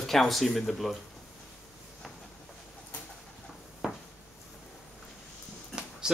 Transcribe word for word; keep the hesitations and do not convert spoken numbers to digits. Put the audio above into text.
Calcium in the blood.